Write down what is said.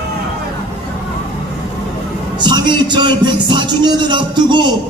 3.1절 104주년을 앞두고.